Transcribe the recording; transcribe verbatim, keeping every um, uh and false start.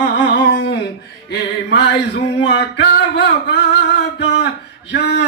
Em mais uma cavalgada já.